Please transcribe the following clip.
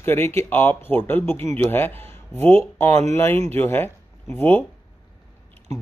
करें कि आप होटल बुकिंग जो है वो ऑनलाइन जो है वो।